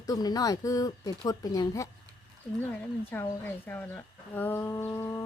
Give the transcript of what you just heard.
ตุ่มน้อยๆคือเป็นพดเป็นหยังแท้ ถึงหน่อยแล้วมันเชาไก่เชาแล้ว เออ